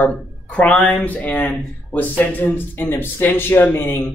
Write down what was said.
Crimes and was sentenced in absentia, meaning